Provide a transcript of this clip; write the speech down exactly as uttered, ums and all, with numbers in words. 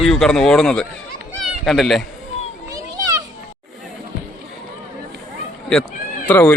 കിടന്ന് ഓടുന്നത് കണ്ടില്ലേ? എത്ര.